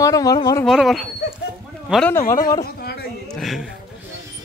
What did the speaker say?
मारो मारो मारो मारो मारो मारो ना, मारो मारो।